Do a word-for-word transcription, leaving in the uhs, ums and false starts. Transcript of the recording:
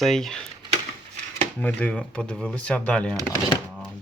Цей ми подивилися. Далі.